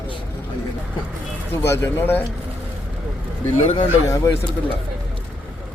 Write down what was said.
സുഭാഷ് ചേട്ടനവിടെ ബില്ലെടുക്കണ്ടോ? ഞാൻ പൈസ എടുത്തില്ല.